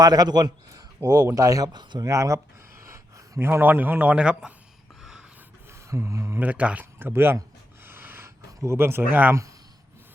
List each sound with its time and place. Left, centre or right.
0.0 s a man's voice: right
0.7 s a sound: right
1.4 s speech: right
3.6 s a man's voice: right
5.9 s speech: right
6.4 s a man's voice: right
7.0 s speech: right
7.9 s snort: right
8.6 s speech: right